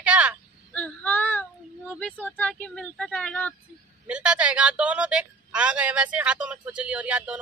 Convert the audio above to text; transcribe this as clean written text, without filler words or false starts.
क्या? हाँ, वो भी सोचा कि मिलता जाएगा आपसे। मिलता जाएगा। दोनों देख आ गए, वैसे हाथों में खुजली और यार दोनों।